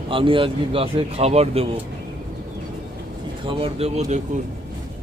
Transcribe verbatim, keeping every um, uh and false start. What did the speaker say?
আমি আজকে গাছে খাবার দেব। কি খাবার দেব দেখুন।